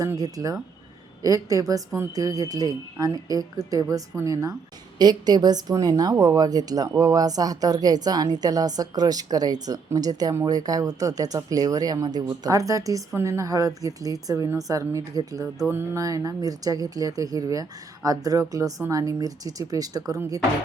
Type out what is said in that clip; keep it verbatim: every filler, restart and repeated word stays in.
घेतलं, एक टेबलस्पून तीळ घेतले आणि एक टेबलस्पून आहे ना एक टेबलस्पून आहे ना ओवा घेतला. ओवा असा हातावर घ्यायचा आणि त्याला असं क्रश करायचं, म्हणजे त्यामुळे काय होतं, त्याचा फ्लेवर यामध्ये होतं. अर्धा टीस्पून आहे ना हळद घेतली, चवीनुसार मीठ घेतलं, दोन आहे ना मिरच्या घेतल्या त्या हिरव्या, अद्रक लसूण आणि मिरचीची पेस्ट करून घेतली.